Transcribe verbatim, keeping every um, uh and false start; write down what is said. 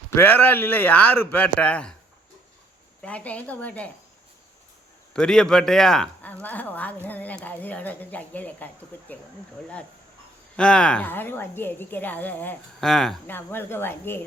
பேராளியில் யார் பேட்டை? பேட்டை எங்கே பேட்டை? பெரிய பேட்டையா? ஆமாம், வாங்கினதுல காசு கிடக்கு சங்கையில் கற்றுக்கிட்டே ஒன்றும் சொல்லாது. ஆ. யாரும் வண்டி அடிக்கிறாங்க. ஆ. நம்மளுக்கு வண்டி.